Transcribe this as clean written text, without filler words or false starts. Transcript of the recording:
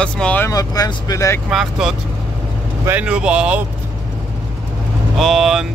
Dass man einmal Bremsbelag gemacht hat, wenn überhaupt. Und